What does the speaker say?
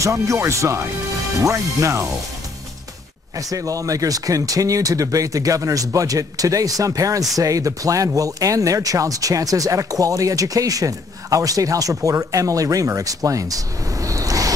On your side, right now. As state lawmakers continue to debate the governor's budget, today some parents say the plan will end their child's chances at a quality education. Our State House reporter Emily Reamer explains.